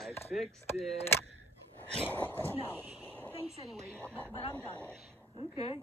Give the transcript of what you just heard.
I fixed it. No, thanks anyway, but I'm done. Okay.